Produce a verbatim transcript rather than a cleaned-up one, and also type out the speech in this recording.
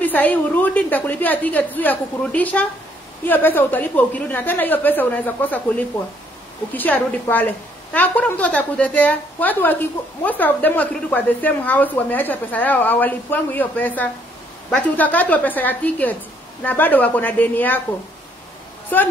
Sahii urudi, nitakulipia ticket tu ya kukurudisha. Hiyo pesa utalipwa ukirudi, na tena hiyo pesa unaweza kosa kulipwa ukisharudi pale, na hakuna mtu atakutetea. Watu wakiku, most of them wakirudi kwa the same house wameacha pesa yao, hawalipwangu hiyo pesa, but utakatwa pesa ya ticket na bado wako na deni yako. So.